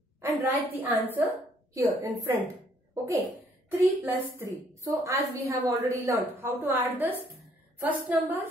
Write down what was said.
and write the answer here in front. Okay, 3 plus 3. So as we have already learned how to add this, first number.